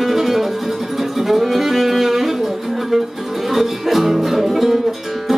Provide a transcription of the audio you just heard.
(no speech)